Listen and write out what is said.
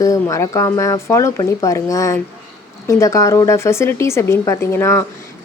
மறக்காமல் ஃபாலோ பண்ணி பாருங்கள். இந்த காரோட ஃபெசிலிட்டிஸ் அப்படின்னு பார்த்தீங்கன்னா,